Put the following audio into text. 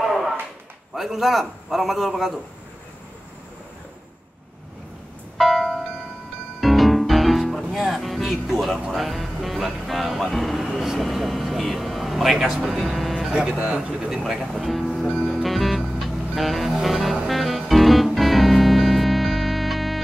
Waalaikumsalam warahmatullahi wabarakatuh. Sepertinya itu orang-orang kumpulan Pak Wanto. Siap. Iya, mereka sepertinya. Ayo kita deketin mereka.